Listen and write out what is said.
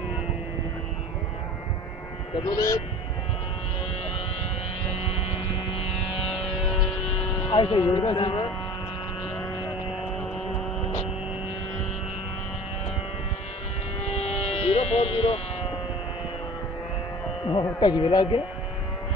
88। आई सही है। 040। ढकी भी लग गया।